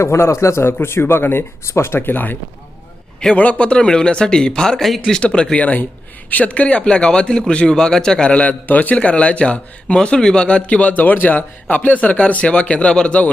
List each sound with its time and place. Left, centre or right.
0.0 s a man's voice: left
3.3 s speech: left; by 5.2 s centre
5.2 s a man's voice: centre